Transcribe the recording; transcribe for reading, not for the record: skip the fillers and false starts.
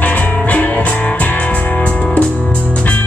(no speech)